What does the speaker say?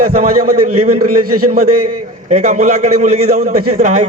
समाजामध्ये live in relation मध्ये एका मुलाकडे मुलगी जाऊन तशीच राहायची.